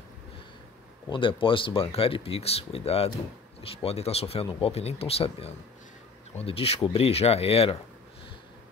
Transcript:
Com depósito bancário e Pix. Cuidado, vocês podem estar sofrendo um golpe e nem estão sabendo. Quando descobrir, já era.